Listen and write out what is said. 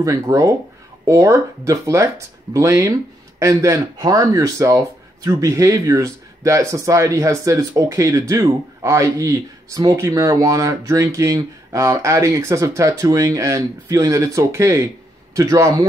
And grow, or deflect, blame, and then harm yourself through behaviors that society has said it's okay to do, i.e. smoking marijuana, drinking, adding excessive tattooing, and feeling that it's okay to draw more.